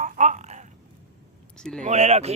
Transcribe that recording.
মনে রাখি।